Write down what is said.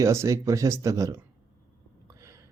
असं एक प्रशस्त घर.